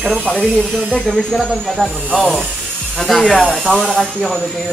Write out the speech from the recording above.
කරපු පළවෙනි එපිසෝඩ් එක කමෙන්ට්ස් ගැනත් අපි කතා කරමු. ඔව්. ඉතින් සමහර කට්ටිය හොඳ.